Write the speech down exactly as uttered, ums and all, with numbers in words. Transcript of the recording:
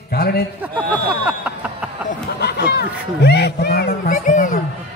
Kali ini. Ayo tenanan Mas, tenanan.